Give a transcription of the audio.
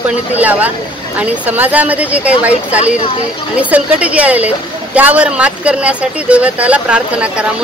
पणती लावा आणि समाजामध्ये जे काही वाईट चालीरीती आणि संकटे जे आलेले आहेत त्यावर मात करण्यासाठी देवताला प्रार्थना करा.